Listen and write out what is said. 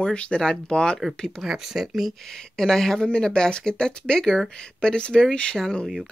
That I've bought or people have sent me, and I have them in a basket that's bigger, but it's very shallow, you